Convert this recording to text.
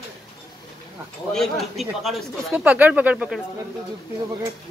पकड़ उसको पकड़ पकड़ पकड़।